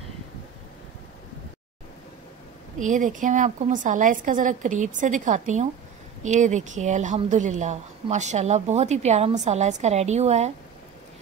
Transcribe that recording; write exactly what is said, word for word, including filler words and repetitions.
ये देखिए, मैं आपको मसाला इसका ज़रा करीब से दिखाती हूँ। ये देखिए, अल्हम्दुलिल्लाह माशाल्लाह बहुत ही प्यारा मसाला इसका रेडी हुआ है।